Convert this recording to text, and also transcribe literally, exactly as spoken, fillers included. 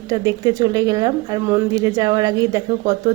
দেখতে চলে গেলাম। আর মন্দিরে যাওয়ার আগেই দেখো কত।